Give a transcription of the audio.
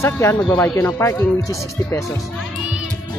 Sasakyan, magbabayad kayo ng parking which is 60 pesos.